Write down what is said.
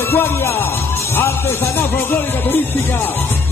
Agropecuaria, artesanal, folclórica, turística.